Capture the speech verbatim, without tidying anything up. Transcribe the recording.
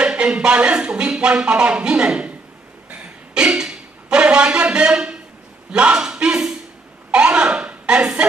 And balanced viewpoint about women. It provided them last peace, honor and self.